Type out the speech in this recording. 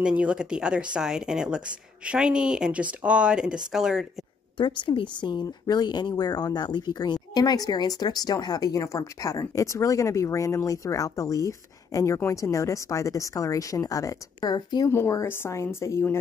And then you look at the other side and it looks shiny and just odd and discolored. Thrips can be seen really anywhere on that leafy green. In my experience, thrips don't have a uniform pattern. It's really going to be randomly throughout the leaf, and you're going to notice by the discoloration of it. There are a few more signs that you know.